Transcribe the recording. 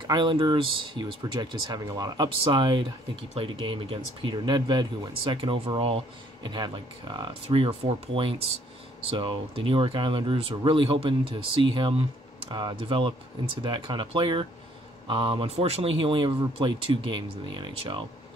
Islanders. He was projected as having a lot of upside. I think he played a game against Peter Nedved, who went second overall and had like 3 or 4 points. So the New York Islanders were really hoping to see him develop into that kind of player. Unfortunately, he only ever played 2 games in the NHL.